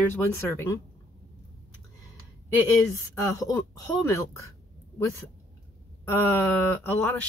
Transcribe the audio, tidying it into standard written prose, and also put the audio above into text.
Here's one serving. It is whole milk with a lot of